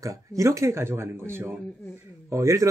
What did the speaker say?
이렇게 가져가는 거죠. 예를 들어.